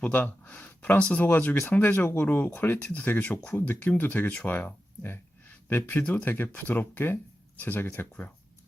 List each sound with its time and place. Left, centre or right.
0.0 s speech: left
1.2 s speech: left